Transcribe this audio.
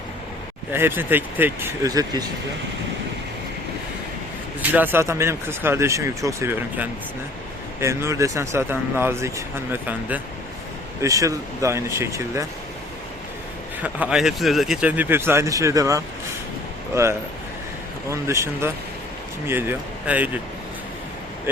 Ya hepsini tek tek özet geçeceğim. Zila zaten benim kız kardeşim gibi, çok seviyorum kendisini. Nur desen zaten nazik hanımefendi. Işıl da aynı şekilde. Ay, hepsini özet geçeceğim deyip hepsini aynı şey demem. Onun dışında kim geliyor? Eylül.